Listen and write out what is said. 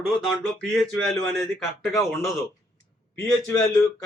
దాంట్లో pH value అనేది correct గా ఉండదు. pH value.